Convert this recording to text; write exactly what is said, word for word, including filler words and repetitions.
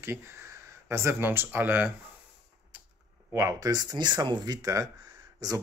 Na zewnątrz, ale wow, to jest niesamowite.